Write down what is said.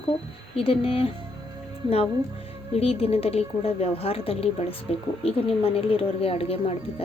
ಇದನ್ನೇ ನಾವು ಇಡೀ ದಿನದಲ್ಲಿ ಕೂಡ ವ್ಯವಹಾರದಲ್ಲಿ ಬಳಸಬೇಕು. ಈಗ ನಿಮ್ಮ ಮನೇಲಿರೋರಿಗೆ ಅಡುಗೆ ಮಾಡಬೇಕಾದ್ರೆ.